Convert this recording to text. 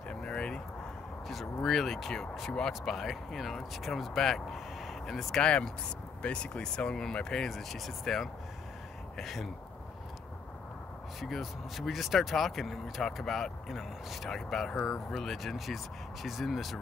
Damn near 80. She's really cute. She walks by, you know, and she comes back. And this guy, I'm basically selling one of my paintings, and she sits down and she goes, should we just start talking? And we talk about, you know, she talked about her religion. She's in this